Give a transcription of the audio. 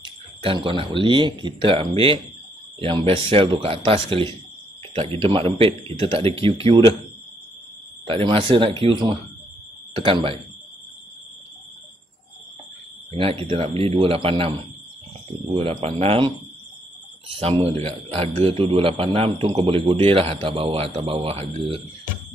Kan kau nak beli, kita ambil yang best sell tu ke atas sekali. Kita mak rempit, kita tak ada QQ dah. Tak ada masa nak queue semua. Tekan buy. Ingat kita nak beli 286. Tu 286 sama dengan harga tu 286 tu kau boleh godeh lah atas bawah, atas bawah harga.